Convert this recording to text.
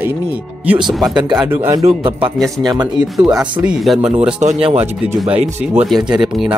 ini. Yuk sempatkan ke Andong-Andong, tempatnya senyaman itu asli. Dan menu restonya wajib dicobain sih. Buat yang cari penginapan.